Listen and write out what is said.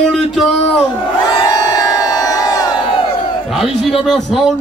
Monika! Da habe ich wieder mehr Frauen.